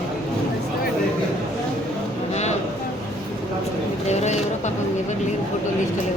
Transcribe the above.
ఎవరో ఎవరో పాపం ఎవరు లేరు ఫోటోలు తీసుకోలేరు.